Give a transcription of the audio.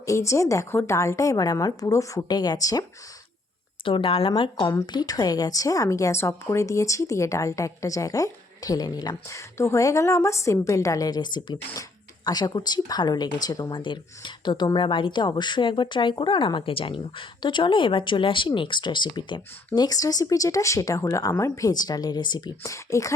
এই যে দেখো, ডালটা এবার আমার পুরো ফুটে গেছে। তো ডাল আমার কমপ্লিট হয়ে গেছে। আমি গ্যাস অফ করে দিয়েছি, দিয়ে ডালটা একটা জায়গায় ঢেলে নিলাম। তো হয়ে গেল আমার সিম্পল ডালের রেসিপি। আশা করছি ভালো লেগেছে তোমাদের। তো তোমরা বাড়িতে অবশ্যই একবার ট্রাই করো আর আমাকে জানিও। তো চলো এবার চলে আসি নেক্সট রেসিপিতে। নেক্সট রেসিপি যেটা, সেটা হলো আমার ভেজ ডালের রেসিপি। এখানে।